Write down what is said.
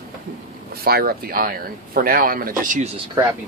Fire up the iron. For now, I'm going to just use this crappy